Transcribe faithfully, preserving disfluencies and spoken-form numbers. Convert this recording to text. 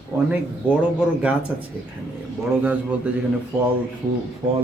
অনেক বড় বড় গাছ আছে এখানে। বড় গাছ বলতে যেখানে ফল ফল।